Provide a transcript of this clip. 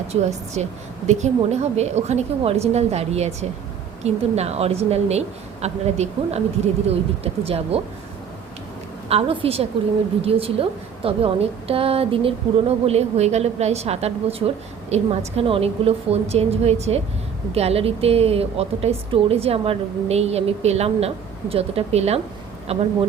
Statue আসছে, দেখে মনে হবে ওখানে কেউ অরিজিনাল দাঁড়িয়ে আছে, কিন্তু না, অরিজিনাল নেই। আপনারা দেখুন, আমি ধীরে ধীরে ওই দিকটাতে যাব। আরও ফিশ অ্যাকোয়ারিয়ামের ভিডিও ছিল, তবে অনেকটা দিনের পুরনো বলে হয়ে গেল প্রায় 7-8 বছর। এর মাঝখানে অনেকগুলো ফোন চেঞ্জ হয়েছে, গ্যালারিতে অতটাই স্টোরেজে আমার নেই, আমি পেলাম না, যতটা পেলাম আমার মনে।